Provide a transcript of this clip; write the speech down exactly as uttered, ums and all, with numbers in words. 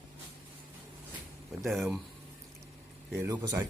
เหมือนเดิม เรียนรู้ภาษา